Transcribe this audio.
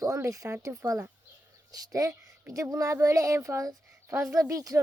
15 santim falan. İşte bir de bunlar böyle en fazla 1 kilo.